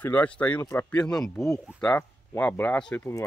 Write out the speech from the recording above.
Filhote está indo para Pernambuco, tá? Um abraço aí pro meu